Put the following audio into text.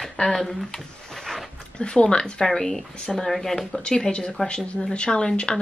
The format is very similar again. You've got 2 pages of questions and then a challenge and